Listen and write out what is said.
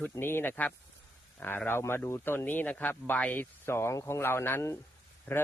ชุดนี้นะครับ เรามาดูต้นนี้นะครับ ใบสองของเรานั้น